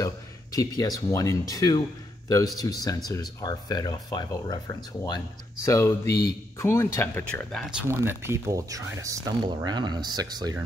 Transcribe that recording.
So TPS 1 and 2, those two sensors are fed off 5-volt reference 1. So the coolant temperature, that's one that people try to stumble around on a 6-liter.